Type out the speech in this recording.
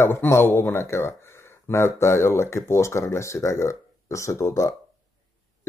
Varmaan huomenna käydä näyttää jollekin puoskarille sitä, jos se.